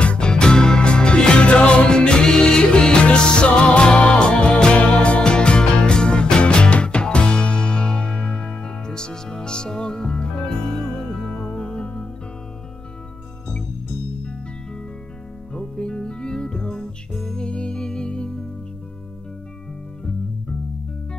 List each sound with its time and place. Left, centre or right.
0.0 s music: left
15.5 s music: left
17.1 s music: centre
17.5 s music: left